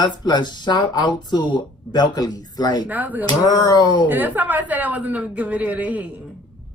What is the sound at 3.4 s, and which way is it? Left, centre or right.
Speech, left.